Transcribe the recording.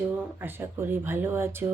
আশা করি ভালো আছো।